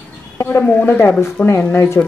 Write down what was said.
ഇവിടെ 3 table spoon എണ്ണ ഒഴിച്ചു.